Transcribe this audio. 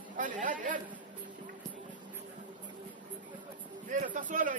Dale, dale, dale. Negro, está solo ahí.